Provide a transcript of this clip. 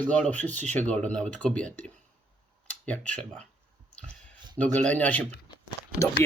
Golo, wszyscy się golą, nawet kobiety. Jak trzeba. Do golenia się.